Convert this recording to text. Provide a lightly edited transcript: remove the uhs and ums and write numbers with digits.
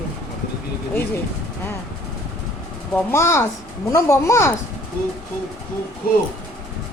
ওই যে, হ্যাঁ, বমাস মনে বমাস। খুব খুব খুব খুব।